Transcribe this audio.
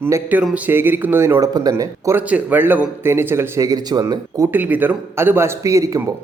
നെക്ടറും ശേഖരിക്കുന്നതിനോടൊപ്പം തന്നെ കുറച്ച് വെള്ളവും തേനീച്ചകൾ ശേഖരിച്ചു വന്ന് കൂട്ടിൽ വിതറും. അത് ബാഷ്പീകരിക്കുമ്പോൾ